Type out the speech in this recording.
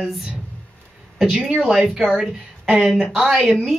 A junior lifeguard, and I immediately